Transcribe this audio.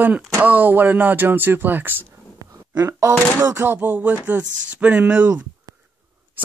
And oh, what a not Jones suplex. And oh, Luke Harper with the spinning move.